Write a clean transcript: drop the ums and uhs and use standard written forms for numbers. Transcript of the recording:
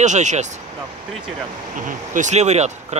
Проезжая часть? Да, третий ряд. Угу. То есть левый ряд.